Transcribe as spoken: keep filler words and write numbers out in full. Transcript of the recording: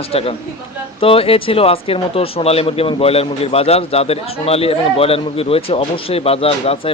টাকা। তো এ ছিল আজকের মতো সোনালী মুরগি এবং ব্রয়লার মুরগির বাজার। যাদের সোনালী এবং ব্রয়লার মুরগি রয়েছে, অবশ্যই বাজার যাচাই।